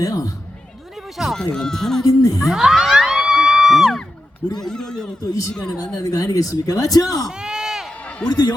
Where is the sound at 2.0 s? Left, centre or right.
Left.